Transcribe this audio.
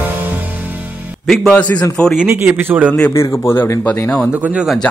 Bigg Boss season 4 இன்னைக்கு episode வந்து எப்படி இருக்க போகுது அப்படின்னு பார்த்தீங்கன்னா வந்து கொஞ்சம்.